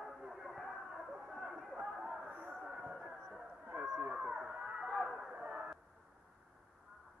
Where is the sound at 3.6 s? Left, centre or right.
Right.